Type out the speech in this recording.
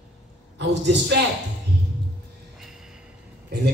I was distracted. And the